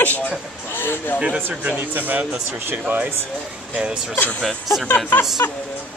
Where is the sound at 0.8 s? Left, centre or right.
Left.